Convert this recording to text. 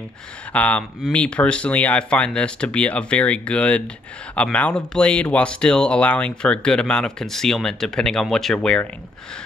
Me personally, I find this to be a very good amount of blade while still allowing for a good amount of concealment depending on what you're wearing.